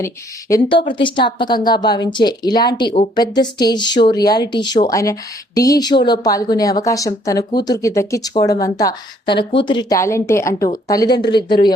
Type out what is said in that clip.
ఎంతో ప్రతిష్టాత్మకంగా భావించే ఇలాంటి ఓ పెద్ద stage show, reality show అయిన ఢీ షోలో పాల్గొనే అవకాశం తన కూతురికి దక్కించుకోవడం అంతా తన కూతురి టాలెంటే అంటూ తల్లిదండ్రులు ఇద్దరు.